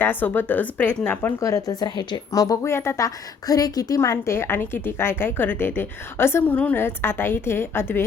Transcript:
त्यासोबतच प्रयत्न आपण करतच राहायचे. मग बघूयात आता खरे किती मानते आणि किती काय काय करते ते. असं म्हणूनच आता इथे अद्वैत.